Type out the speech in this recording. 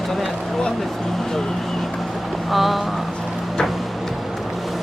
전에 또 한 번. 아.